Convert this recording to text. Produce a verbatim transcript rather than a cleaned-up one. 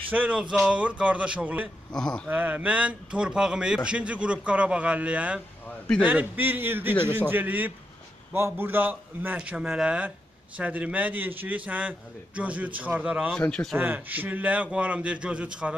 Hüseynov Zaur qardaş oğlu. Aha. Ə, mən torpağımı ikinci qrup Qarabağ əlliyəm. Bir dəqiqə. Məni bir ildir Bir dəqiqə girinc eləyib. Bax burada məhkəmələr sədri mənə deyir ki, sən gözü çıxardaram. Sən keç hə, şilləyə qoyaram deyir, gözü çıxardaram.